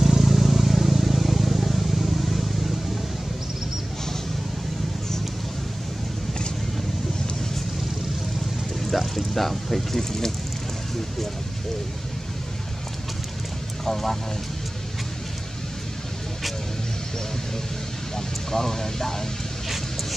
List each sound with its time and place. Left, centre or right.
0.0 s vehicle: centre
8.9 s a sound: centre
9.9 s speech: centre
18.1 s speech: centre
19.7 s vehicle: centre